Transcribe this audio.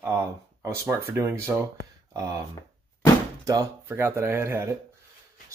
I was smart for doing so. Duh, forgot that I had had it.